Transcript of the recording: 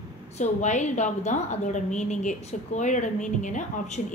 So wild talk தான் அதோட மீனிங்கே. So கோயடோட meaning என்ன? ஆப்ஷன்.